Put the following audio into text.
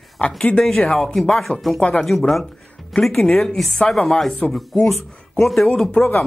Aqui da Engeral, aqui embaixo, ó, tem um quadradinho branco. Clique nele e saiba mais sobre o curso, conteúdo